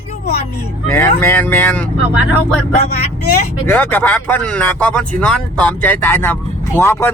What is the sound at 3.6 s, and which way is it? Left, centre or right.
Speech, centre.